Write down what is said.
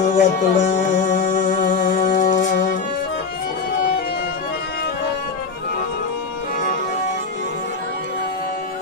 وتڑاں۔